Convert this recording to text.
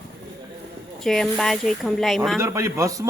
જય અંબા, જય ખંભલાઈમાં. હળદર પછી ભસ્મ.